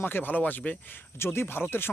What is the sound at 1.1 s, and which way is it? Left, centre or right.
Speech, left.